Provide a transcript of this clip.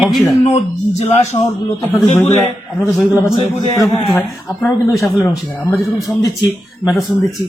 বিভিন্ন জেলা শহরগুলোতে আপনাদের বইগুলো বাচ্চারা উপকৃত হয়, আপনারাও কিন্তু ওই সাফল্যের অংশীদার। আমরা যেরকম শ্রম দিচ্ছি, মেধা শ্রম দিচ্ছি।